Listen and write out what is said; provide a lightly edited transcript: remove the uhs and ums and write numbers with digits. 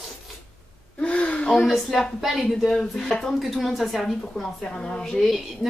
On ne slurpe pas les noodles. Attendre que tout le monde soit servi pour commencer à manger. Ne